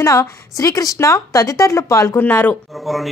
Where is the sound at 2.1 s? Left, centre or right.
Left.